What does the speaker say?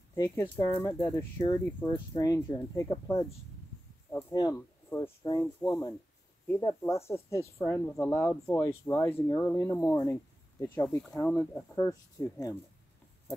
Take his garment that is surety for a stranger, and take a pledge of him for a strange woman. He that blesseth his friend with a loud voice, rising early in the morning, it shall be counted a curse to him. A